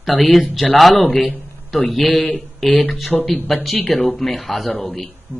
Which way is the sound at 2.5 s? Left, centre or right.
Centre.